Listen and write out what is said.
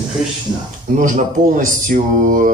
Krishna. Нужно полностью